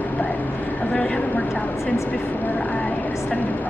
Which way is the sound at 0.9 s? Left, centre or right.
Left.